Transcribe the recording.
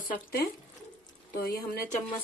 सकते हैं। तो ये हमने चम्मच।